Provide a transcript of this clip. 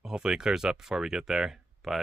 Hopefully it clears up before we get there. But